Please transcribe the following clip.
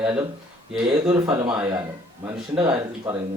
ഏതൊരു ഫലമായാലും മനുഷ്യന്റെ കാര്യത്തിൽ പറയുന്നത്.